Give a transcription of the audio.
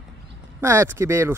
Mehetsz ki, Bélus.